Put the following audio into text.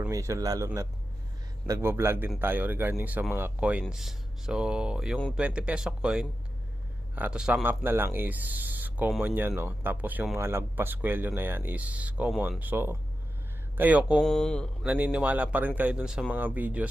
Information, lalo na nagbo-vlog din tayo regarding sa mga coins. So, yung 20 peso coin, to sum up na lang, is common yan, no? Tapos yung mga Lagpas Kwelyo na yan is common. So, kayo, kung naniniwala pa rin kayo dun sa mga videos.